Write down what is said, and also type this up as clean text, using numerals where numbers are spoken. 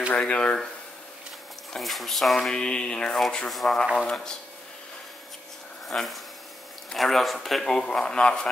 Regular things from Sony and their Ultraviolence. And advertised for Pitbull, who I'm not a fan.